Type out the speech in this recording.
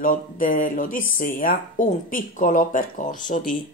dell'Odissea, un piccolo percorso di